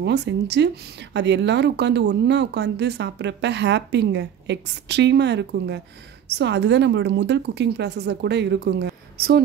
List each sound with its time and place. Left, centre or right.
0.0 s speech: right